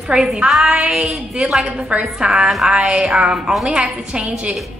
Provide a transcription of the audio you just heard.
Crazy. I did like it the first time. I only had to change it.